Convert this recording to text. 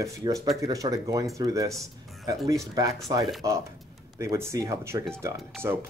If your spectator started going through this, at least backside up, they would see how the trick is done. So